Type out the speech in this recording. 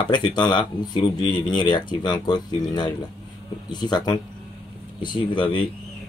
Après ce temps-là, vous serez obligé de venir réactiver encore ce minage-là. Ici, ça compte. Ici, vous avez.